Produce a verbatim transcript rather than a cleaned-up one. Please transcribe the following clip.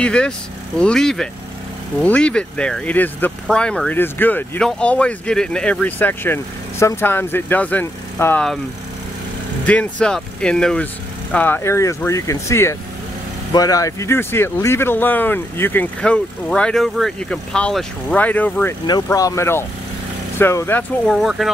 This, leave it. Leave it there. It is the primer. It is good. You don't always get it in every section. Sometimes it doesn't um, dense up in those uh, areas where you can see it. But uh, if you do see it, leave it alone. You can coat right over it. You can polish right over it, no problem at all. So that's what we're working on.